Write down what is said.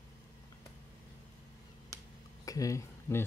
Oke, ini.